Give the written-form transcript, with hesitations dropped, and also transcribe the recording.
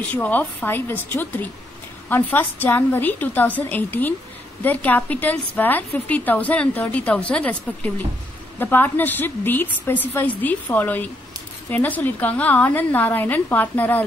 Ratio of 5:3. On 1st January 2018, their capitals were 50,000 and 30,000 respectively. The partnership deed specifies the following. என்ன சொல்லியிருக்காங்க? ஆனந்த் நாராயணன் பார்ட்னரா.